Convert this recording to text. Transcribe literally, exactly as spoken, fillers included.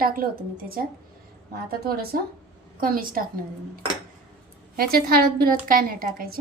टाकलं होतं मी त्याच्यात, मग आता थोडंसं कमीच टाकणार आहे मीठ. ह्याच्यात हळद बिळद काय नाही टाकायची.